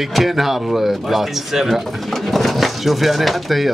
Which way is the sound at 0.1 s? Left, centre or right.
Centre.